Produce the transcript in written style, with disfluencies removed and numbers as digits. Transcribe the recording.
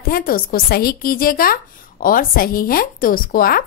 हैं तो उसको सही कीजिएगा और सही है तो उसको आप।